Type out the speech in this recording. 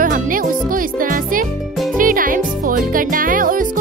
और हमने उसको इस तरह से 3 टाइम्स फोल्ड करना है और उसको।